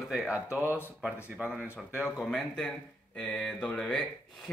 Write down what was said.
A todos participando en el sorteo, comenten WG.